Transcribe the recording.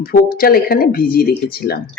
ভোগ চাল এখানে ভিজিয়ে রেখেছিলাম।